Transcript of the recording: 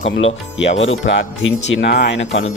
లోకంలో ఎవరు ప్రార్థించినా ఆయన.